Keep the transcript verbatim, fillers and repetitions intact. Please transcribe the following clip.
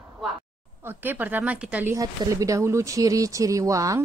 wang. Okey, pertama kita lihat terlebih dahulu ciri-ciri wang.